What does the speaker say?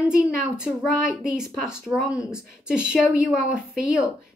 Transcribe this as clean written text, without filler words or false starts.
Now to right these past wrongs, to show you how I feel.